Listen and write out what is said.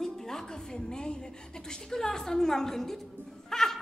Nu-i placă femeile, dar tu știi că la asta nu m-am gândit? Ha!